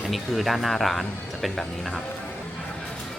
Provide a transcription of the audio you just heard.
อันนี้คือด้านหน้าร้านจะเป็นแบบนี้นะครับ